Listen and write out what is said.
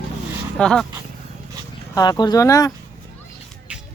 હા હા, ઠાકોર જો ને.